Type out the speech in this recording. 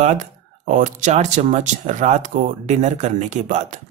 बाद और 4 चम्मच रात को डिनर करने के बाद।